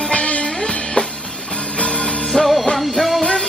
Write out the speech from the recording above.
So I'm going.